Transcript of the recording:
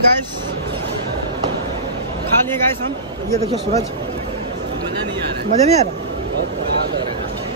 Guys खा लिए guys हम। ये देखिए सूरज, मज़ा नहीं आ रहा, मज़ा नहीं आ रहा।